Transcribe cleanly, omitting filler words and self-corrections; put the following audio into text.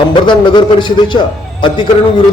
अंबरनाथ नगर परिषदेच्या अतिक्रमण विरोधी.